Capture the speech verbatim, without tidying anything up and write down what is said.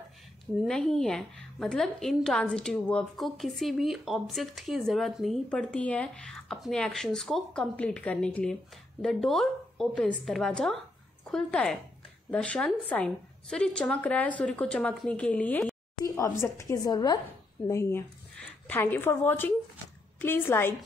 नहीं है। मतलब इनट्रांजिटिव वर्ब को किसी भी ऑब्जेक्ट की ज़रूरत नहीं पड़ती है अपने एक्शंस को कंप्लीट करने के लिए। The door opens, दरवाज़ा खुलता है। The sun shine, सूर्य चमक रहा है, सूर्य को चमकने के लिए किसी ऑब्जेक्ट की ज़रूरत नहीं है। Thank you for watching, please like.